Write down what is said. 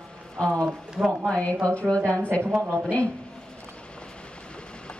Rongmei cultural dance hei phungc guanglou puni.